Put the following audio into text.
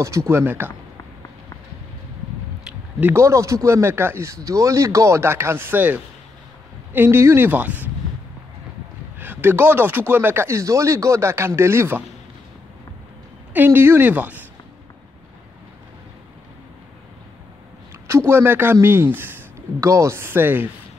Chukwuemeka. The God of Chukwuemeka is the only God that can save in the universe. The God of Chukwuemeka is the only God that can deliver in the universe. Chukwuemeka means God save.